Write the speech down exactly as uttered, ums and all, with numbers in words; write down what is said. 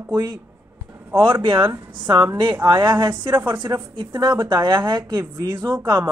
कोई और बयान सामने आया है। सिर्फ और सिर्फ इतना बताया है कि वीज़ों का।